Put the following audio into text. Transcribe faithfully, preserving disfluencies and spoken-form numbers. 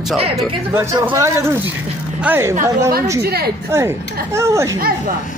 Eh, perché Facciamo fare anche tu. Eh, ma un giretto. Eh, eh, eh, va.